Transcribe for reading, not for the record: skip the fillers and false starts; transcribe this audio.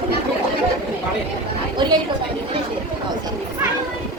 ഒരു കൈ.